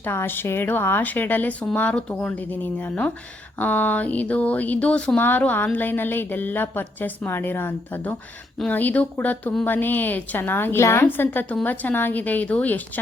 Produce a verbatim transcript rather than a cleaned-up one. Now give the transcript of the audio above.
ಆ ಶೇಡು, ಆ ಶೇಡಲ್ಲೇ ಸುಮಾರು ತೊಗೊಂಡಿದ್ದೀನಿ ನಾನು. ಇದು ಇದು ಸುಮಾರು ಆನ್ಲೈನಲ್ಲೇ ಇದೆಲ್ಲ ಪರ್ಚೇಸ್ ಮಾಡಿರೋ ಅಂಥದ್ದು. ಇದು ಕೂಡ ತುಂಬಾ ಚೆನ್ನಾಗಿ, ಗ್ಲಾನ್ಸ್ ಅಂತ ತುಂಬ ಚೆನ್ನಾಗಿದೆ ಇದು. ಎಷ್ಟು.